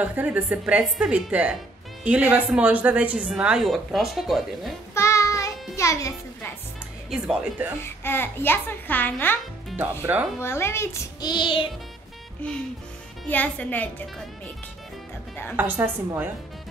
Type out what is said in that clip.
Hteli da se predstavite ili vas možda već i znaju od prošle godine? Pa, ja bih da se predstavim. Izvolite. Ja sam Hana. Dobro. Vulević i ja sam neđak od Mikija, tako da. A šta si moja?